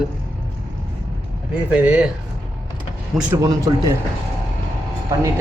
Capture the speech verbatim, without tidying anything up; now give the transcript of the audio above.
பியூரிஃபைரு முடிச்சுட்டு போகணும்னு சொல்லிட்டு பண்ணிட்டு.